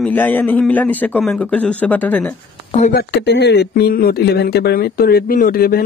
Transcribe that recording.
मिला या नहीं मिला, नीचे कमेंट करके जरूर से बता देना। अभी बात करते हैं Redmi Note 11 के बारे में। तो Redmi Note 11।